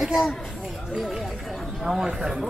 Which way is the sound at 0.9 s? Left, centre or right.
Centre.